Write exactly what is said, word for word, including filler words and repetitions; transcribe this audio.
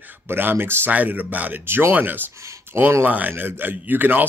But I'm excited about it. Join us online. Uh, you can also